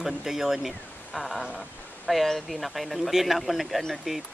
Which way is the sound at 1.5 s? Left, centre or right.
Centre.